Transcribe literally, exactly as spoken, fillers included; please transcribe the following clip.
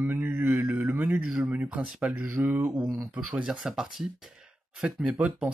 Menu, le, le menu du jeu, le menu principal du jeu où on peut choisir sa partie. En fait, mes potes pensaient